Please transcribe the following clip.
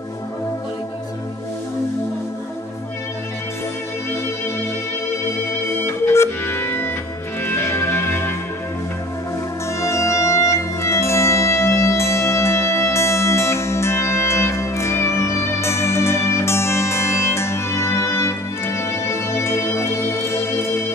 (no speech)